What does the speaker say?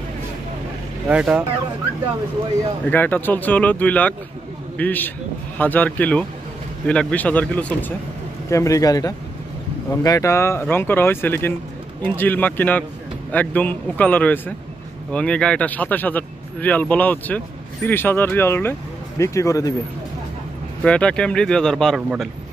এই গাড়িটা চলছে হলো 2,20,000 কিলো, 2,20,000 কিলো চলছে ক্যামরি গাড়িটা। এবং গাড়িটা রং করা হয়েছে, লেকিন ইঞ্জিল মাকিনা একদম উকালা রয়েছে। এবং এই গাড়িটা 27,000 রিয়াল বলা হচ্ছে, 30,000 রিয়াল হলে বিক্রি করে দিবে। Toyota Camry 2012 model.